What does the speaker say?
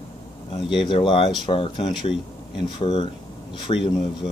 Gave their lives for our country and for the freedom of